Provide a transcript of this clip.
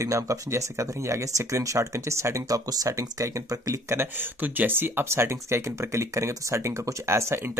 नाम का ऑप्शन जैसे क्या ये आ गया स्क्रीन शॉर्टकट सेटिंग, तो आपको सेटिंग्स के आइकन पर क्लिक करना है। तो जैसे ही आप सेटिंग्स के आइकन पर क्लिक करेंगे तो सेटिंग का कुछ ऐसा।